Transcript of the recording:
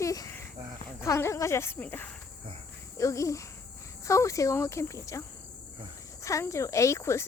광장까지 왔습니다. 여기 서울 대공원 캠핑장 산지로 A 코스.